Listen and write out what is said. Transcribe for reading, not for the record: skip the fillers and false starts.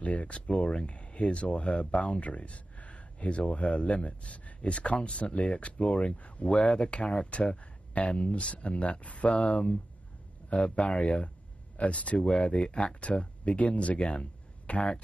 Exploring his or her boundaries, his or her limits, is constantly exploring where the character ends and that firm barrier as to where the actor begins again. Character.